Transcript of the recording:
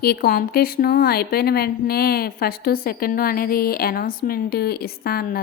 ఈ కాంపిటీషన్ అయిపోయిన వెంటనే ఫస్ట్, సెకండ్ అనేది అనౌన్స్మెంట్ ఇస్తా అన్నారు.